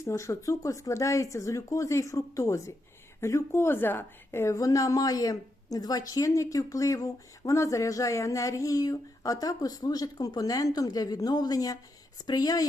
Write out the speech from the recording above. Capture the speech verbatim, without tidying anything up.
Що цукор складається з глюкози і фруктози. Глюкоза, вона має два чинники впливу, вона заряджає енергією, а також служить компонентом для відновлення, сприяє.